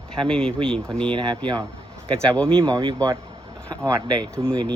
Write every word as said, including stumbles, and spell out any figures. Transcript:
ถ้าไม่มีผู้หญิงคนนี้นะครับพี่น้องก็จะบ่มีหมอวิกบอสฮอดได้ทุกมื้อนี้。